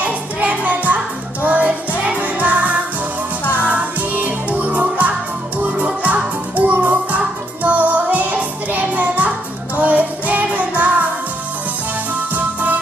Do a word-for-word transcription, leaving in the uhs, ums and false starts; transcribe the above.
В стременах, ноги в стременах, шаблі у руках, у руках, у руках, ноги в стременах, ноги в стременах.